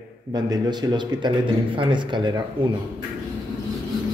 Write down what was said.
Vandello sia l'Ospitale dell'Infant Escalera 1.